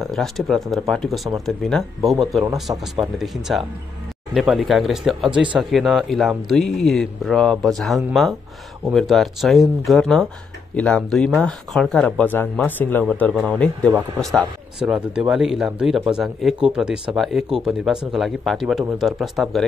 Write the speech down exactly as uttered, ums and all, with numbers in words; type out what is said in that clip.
राष्ट्रिय प्रजातन्त्र पार्टीको समर्थन बिना बहुमत पुर्याउन सकस पर्ने देखिन्छ। नेपाली काङ्ग्रेसले अझै सकेन इलाम दुई र बझाङमा उम्मेद्वार चयन गर्न। इलाम दुईमा खड्का र बझाङमा सिंहलाई उम्मेद्वार बनाउने देउवाको प्रस्ताव। शेरबहादुर देउवाले इलाम दुई र बझाङ एकको प्रदेशसभा एकको उपनिर्वाचनका लागि पार्टीबाट उम्मेद्वार प्रस्ताव गरे।